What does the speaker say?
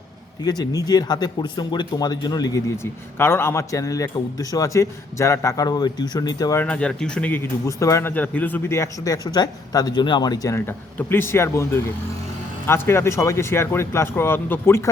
ঠিক আছে? নিজের হাতে পরিশ্রম করে তোমাদের জন্য লিখে দিয়েছি, কারণ আমার চ্যানেলে একটা উদ্দেশ্য আছে, যারা টাকার অভাবে টিউশন নিতে পারে না, যারা টিউশনে গিয়ে কিছু বুঝতে পারে না, যারা ফিলোসফিতে 100-তে 100 চায়, তাদের জন্য আমার এই চ্যানেলটা। তো প্লিজ শেয়ার বন্ধুদেরকে, আজকে রাতে সবাইকে শেয়ার করে ক্লাস করা, অন্তত পরীক্ষা।